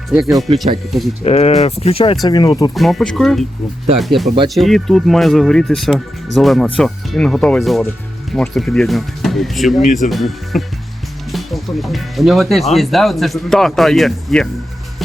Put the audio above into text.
Як його включати, покажіть. Включається він отут кнопочкою, Так, я побачив. І тут має загорітися зелено. Все, він готовий заводити. Можете під'єднувати. Ще мізер. У нього теж є, да? Оце ж Так, є.